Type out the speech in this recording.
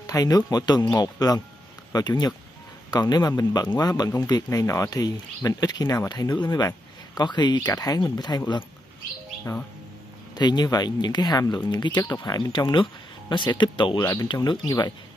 Thay nước mỗi tuần một lần vào chủ nhật. Còn nếu mà mình bận quá, bận công việc này nọ thì mình ít khi nào mà thay nước lắm mấy bạn. Có khi cả tháng mình mới thay một lần. Đó. Thì như vậy những cái hàm lượng, những cái chất độc hại bên trong nước nó sẽ tích tụ lại bên trong nước như vậy.